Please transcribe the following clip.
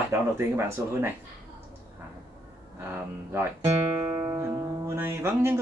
Đoạn đầu tiên các bạn solo này. Rồi. Mùa này vắng những.